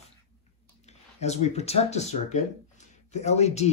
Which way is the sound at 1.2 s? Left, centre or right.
Centre.